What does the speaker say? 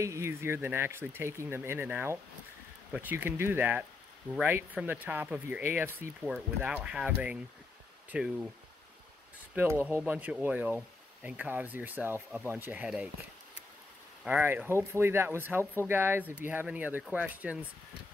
Easier than actually taking them in and out, but you can do that right from the top of your AFC port without having to spill a whole bunch of oil and cause yourself a bunch of headache. All right, hopefully that was helpful, guys. If you have any other questions,